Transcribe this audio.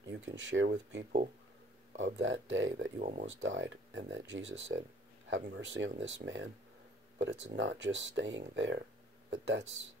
You can share with people of that day that you almost died and that Jesus said, have mercy on this man. But it's not just staying there, but that's